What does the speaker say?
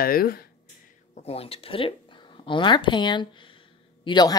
We're going to put it on our pan. You don't have